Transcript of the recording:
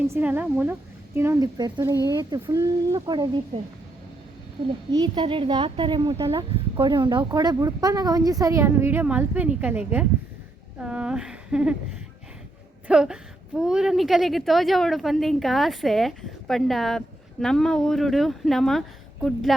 ಎಂಚಿನಲ ಮೂಲು ತಿನೊಂದಿಪ್ಪೆರ್. ತುಲೆ ಏತ್ ಫುಲ್ ಕೊಡೆ ದೀಪೆರ್. ತುಲೆ ಈ ತರ ಹಿಡ್ದು ಆ ತರ ಮುಟಲ ಕೊಡೆ ಉಂಡು. ಅವು ಕೊಡೆ ಬುಡ್ಪನಾಗ ಒಂಜಿ ಸರಿ ಯಾನ್ ವೀಡಿಯೋ ಮಲ್ಪೆ ನಿಕಲೆಗ್. ಪೂರ ನಿಕಲೆಗ್ ತೋಜವೊಡು ಪಂದ್ ಎಂಕ್ ಆಸೆ. ಪಂಡ ನಮ್ಮ ಊರುಡು ನಮ್ಮ ಕುಡ್ಲ.